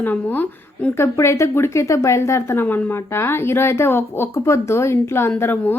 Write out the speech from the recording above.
ఇంకా ఇప్పుడైతే గుడికి అయితే బయలుదేరుతున్నాం అనమాట. ఈరోజు అయితే ఒక్క పొద్దు ఇంట్లో అందరము.